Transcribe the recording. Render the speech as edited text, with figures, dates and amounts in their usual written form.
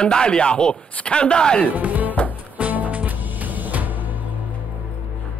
Skandal yahu, skandal!